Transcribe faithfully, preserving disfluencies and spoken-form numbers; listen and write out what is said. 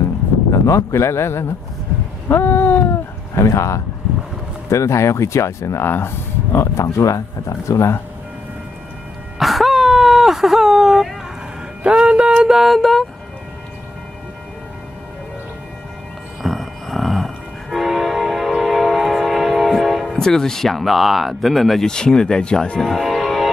喏，回来来来来，啊，还没好啊，等等，它还会叫一声的啊！哦，挡住了，它挡住了，哈哈，当当当当，啊啊，这个是响的啊，等等呢就轻的再叫一声。